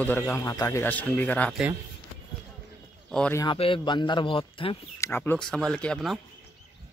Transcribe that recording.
दुर्गा माता के दर्शन भी कराते हैं। और यहाँ पे बंदर बहुत हैं, आप लोग संभल के अपना।